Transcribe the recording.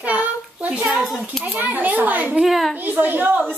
Look He's trying to keep I got a new one. Yeah. He's like, no, this